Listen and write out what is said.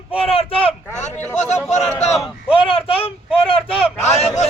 పోరాడతాం. కార్మికుల కోసం పోరాడతాం. పోరాడతాం, పోరాడతాం.